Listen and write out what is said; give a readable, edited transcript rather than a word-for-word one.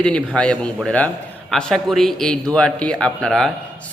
দিনী ভাই এবং বোনেরা, আশা করি এই দোয়াটি আপনারা